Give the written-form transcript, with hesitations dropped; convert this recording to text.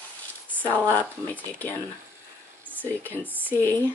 It's all up. Let me take in so you can see.